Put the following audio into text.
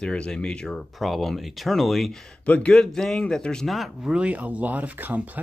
There is a major problem eternally, but good thing that there's not really a lot of complexity.